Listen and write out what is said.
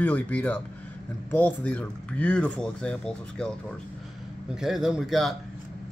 Really beat up. And both of these are beautiful examples of Skeletors. Okay, then we've got